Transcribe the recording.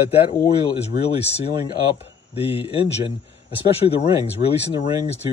That oil is really sealing up the engine, especially the rings, releasing the rings to